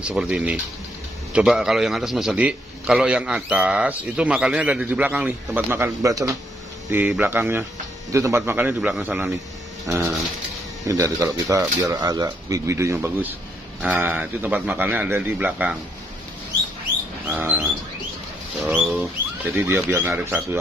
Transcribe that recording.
Seperti ini. Coba kalau yang atas Mas Adi, kalau yang atas itu makannya ada di belakang nih, tempat makan sebelah sana, di belakangnya. Itu tempat makannya di belakang sana nih. Nah, ini dari kalau kita biar agak videonya bagus. Nah, itu tempat makannya ada di belakang. Nah, so, jadi dia biar narik satu.